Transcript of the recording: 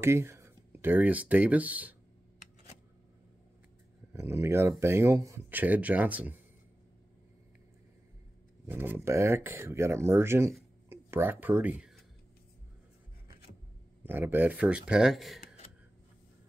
Darius Davis. And then we got a Bengal, Chad Johnson. And on the back, we got Emergent, Brock Purdy. Not a bad first pack.